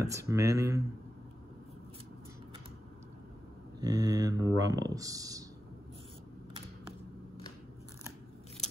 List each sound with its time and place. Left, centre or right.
0.0 s speech: centre
3.8 s speech: centre